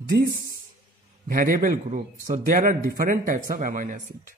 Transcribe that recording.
This variable group, so there are different types of amino acid.